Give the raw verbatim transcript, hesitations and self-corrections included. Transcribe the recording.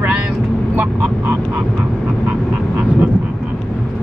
Round.